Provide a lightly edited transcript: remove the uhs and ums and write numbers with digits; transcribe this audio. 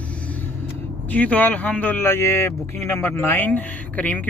जी तो अल्हम्दुलिल्लाह ये बुकिंग नंबर 9 करीम की।